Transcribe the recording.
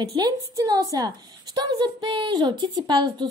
Петленците нося. Щом запее, жълтици падат от.